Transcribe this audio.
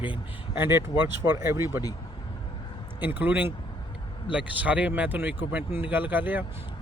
Again, and it works for everybody, including like سارے۔ میں تہانوں equipment دی گل کر رہیا۔